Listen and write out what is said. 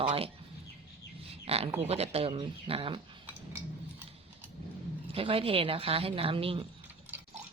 อย อันครูก็จะเติมน้ำ ค่อยๆเทนะคะ ให้น้ำนิ่ง